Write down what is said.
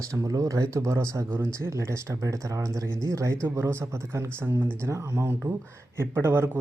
రాష్ట్రంలో రైతు భరోసా గురించి latest update రావడం జరిగింది. రైతు భరోసా పథకానికి సంబంధించిన అమౌంట్ ఎప్పటి వరకు